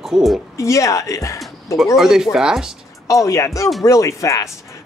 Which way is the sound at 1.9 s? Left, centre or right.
Centre.